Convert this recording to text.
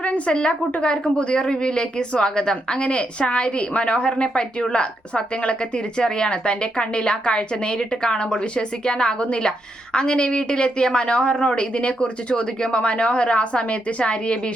Friends, എല്ലാ കൂട്ടുകാർക്കും പുതിയ റിവ്യൂയിലേക്ക് സ്വാഗതം. അങ്ങനെ ശാരി മനോഹറിനെ പറ്റിയുള്ള സത്യങ്ങളൊക്കെ തിരിച്ചറിയാണ്. തന്റെ കണ്ണിൽ ആ കാഴ്ച നേരിട്ട് കാണുമ്പോൾ വിശ്വസിക്കാനാകുന്നില്ല. അങ്ങനെ വീട്ടിലെത്തിയ മനോഹറിനോട് ഇതിനെക്കുറിച്ച് ചോദിക്കുമ്പോൾ മനോഹർ ആ സമയത്ത് ശാരിയെ